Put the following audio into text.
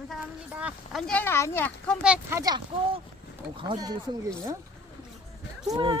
감사합니다. 안젤라 아니야. Come back 가자. Go. 강아지들 20개 있냐?